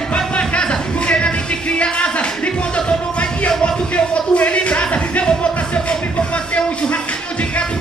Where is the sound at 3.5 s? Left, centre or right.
Left.